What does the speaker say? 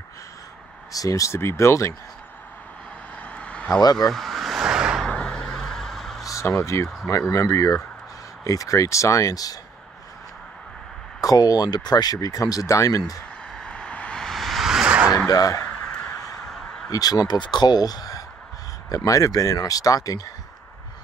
Seems to be building. However, some of you might remember your 8th grade science. Coal under pressure becomes a diamond. And each lump of coal that might have been in our stocking